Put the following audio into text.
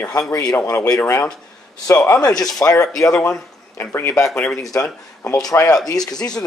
You're hungry, you don't want to wait around. So I'm going to just fire up the other one and bring you back when everything's done. And we'll try out these, because these are the